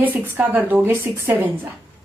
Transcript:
6 का कर दोगे 6 7 जा।